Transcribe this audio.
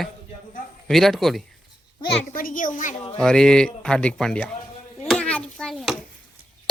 વિરાટ કોહલી. વિરાટ કોહલી જેવું મારું. અરે, હાર્દિક પાંડ્યા. મેં હાર્દિક પાંડ્યા.